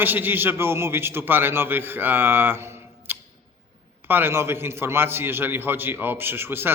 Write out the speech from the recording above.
Się dziś, żeby omówić tu parę nowych informacji, jeżeli chodzi o przyszły sezon.